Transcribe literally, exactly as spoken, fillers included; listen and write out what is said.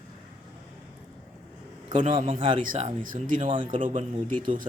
Ikaw nawa manghari sa amin. Sundin nawa ang kalooban mo dito sa